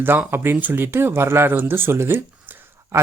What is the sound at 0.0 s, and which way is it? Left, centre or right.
Speech, right.